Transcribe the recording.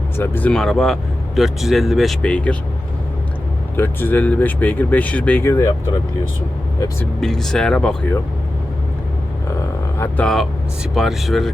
Mesela bizim araba 455 beygir. 455 beygir, 500 beygir de yaptırabiliyorsun. Hepsi bilgisayara bakıyor. Hatta sipariş verirken.